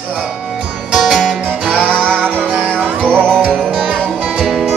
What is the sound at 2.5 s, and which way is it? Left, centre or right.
Music, right.